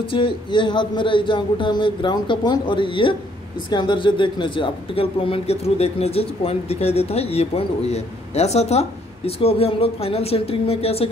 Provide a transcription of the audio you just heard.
ये हाथ मेरा ये जो अंगूठा में ग्राउंड का पॉइंट और ये इसके अंदर जो देखने से ऑप्टिकल प्लोमेंट के थ्रू देखने से पॉइंट दिखाई देता है, ये पॉइंट वही है। ऐसा था। इसको अभी हम लोग फाइनल सेंटरिंग में कैसे